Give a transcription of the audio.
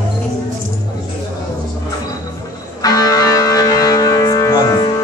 Bueno.